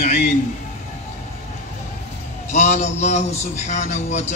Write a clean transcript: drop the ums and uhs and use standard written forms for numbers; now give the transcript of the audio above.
أجمعين. قال الله سبحانه وتعالى.